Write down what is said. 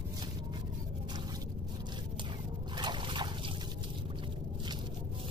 (no speech)